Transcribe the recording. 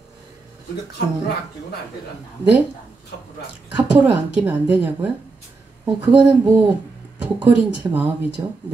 근데 카포를 안 끼면 안 되나? 네? 카포를 안 끼면. 카포를 안 끼면 안 되냐고요? 그거는 뭐 보컬인 제 마음이죠.